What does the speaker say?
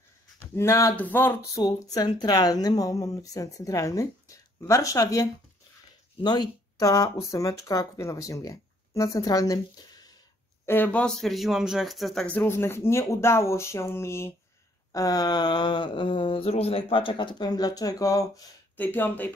Na dworcu centralnym, o, mam napisane centralny, w Warszawie. No i ta ósemeczka kupiona właśnie mówię, na centralnym, bo stwierdziłam, że chcę tak z różnych, nie udało się mi z różnych paczek, a to powiem dlaczego, tej piątej.